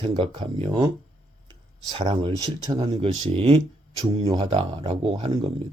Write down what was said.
생각하며 사랑을 실천하는 것이 중요하다라고 하는 겁니다.